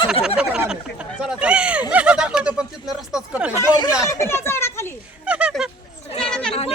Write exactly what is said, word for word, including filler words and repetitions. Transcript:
Double आलो. चला चला, उजवं दाखवतो पण तिथनं रस्ताच कट आहे. बोंबला. झाडाखाली.